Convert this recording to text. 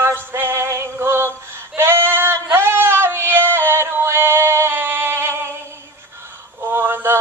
Spangled Banner yet wave o'er the